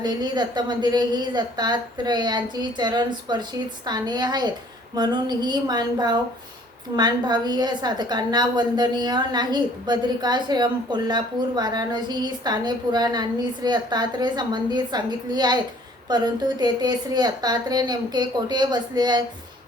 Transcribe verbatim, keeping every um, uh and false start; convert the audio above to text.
झालेली दत्तमंदिरे ही दत्तात्रेयांची चरणस्पर्शित स्थाने आहेत. म्हणून ही मानभाव मानभावी साधकांना वंदनीय नाहीत. बद्रिकाश्रम, कोल्हापूर, वाराणसी ही स्थाने पुराणांनी श्री दत्तात्रय संबंधित सांगितली आहेत. परंतु तेथे श्री दत्तात्रय नेमके कोठे बसले?